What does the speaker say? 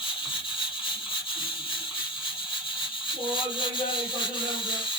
ও।